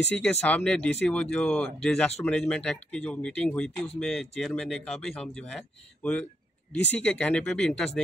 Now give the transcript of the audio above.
DC के सामने DC वो जो disaster management act की जो मीटिंग हुई थी उसमें चेयरमैन ने कहा भाई हम जो है वो डीसी के कहने पे भी इंटरेस्ट देंगे।